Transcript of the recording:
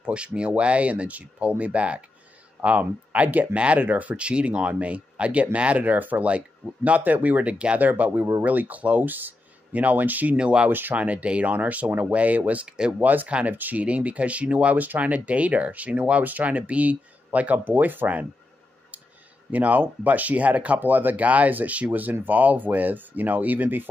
Push me away, and then she'd pull me back. I'd get mad at her for cheating on me. I'd get mad at her for, like, not that we were together, but we were really close, you know, and she knew I was trying to date on her. So in a way, it was kind of cheating because she knew I was trying to date her. She knew I was trying to be like a boyfriend, you know, but she had a couple other guys that she was involved with, you know, even before.